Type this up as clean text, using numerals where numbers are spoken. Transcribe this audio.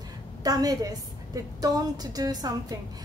ダメです。で、 don't do something.